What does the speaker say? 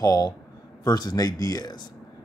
Paul versus Nate Diaz.